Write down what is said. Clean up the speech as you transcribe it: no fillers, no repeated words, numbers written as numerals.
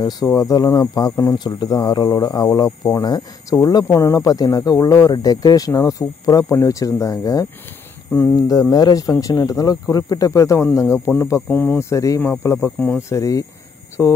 So அதெல்லாம் நான் பார்க்கணுன்னு சொல்லிட்டு தான் ஆவலாக போனேன். ஸோ உள்ளே போனேன்னா பார்த்தீங்கன்னாக்கா உள்ளே ஒரு டெக்கரேஷனெல்லாம் சூப்பராக பண்ணி வச்சுருந்தாங்க. இந்த மேரேஜ் ஃபங்க்ஷனுன்றதுனால குறிப்பிட்ட பேர் தான் வந்தாங்க, பொண்ணு பக்கமும் சரி மாப்பிள்ளை பக்கமும் சரி. ஸோ.